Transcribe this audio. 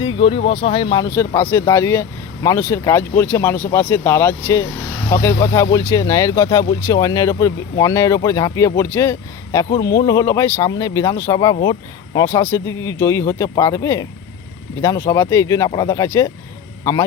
গরিব অসহায় মানুষের পাশে দাঁড়িয়ে মানুষের কাজ করছে, মানুষের পাশে দাঁড়াচ্ছে, হকের কথা বলছে, ন্যায়ের কথা বলছে, অন্যায়ের ওপর ঝাঁপিয়ে পড়ছে। এখন মূল হলো ভাই, সামনে বিধানসভা ভোট, নওশাদ সিদ্দিকী জয়ী হতে পারবে বিধানসভাতে? এই জন্য আপনাদের কাছে আমার।